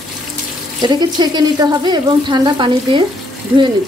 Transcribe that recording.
এটাকে ছেঁকে নিতে হবে এবং ঠান্ডা পানি দিয়ে ধুয়ে নিতে।